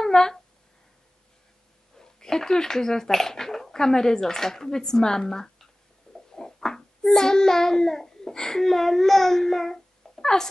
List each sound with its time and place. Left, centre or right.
0.0 s a sound: centre
2.0 s speech: centre
6.3 s child singing: centre